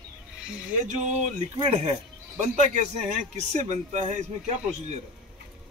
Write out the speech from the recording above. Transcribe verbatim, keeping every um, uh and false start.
कि ये जो लिक्विड है बनता कैसे है, किससे बनता है, इसमें क्या प्रोसीजर है?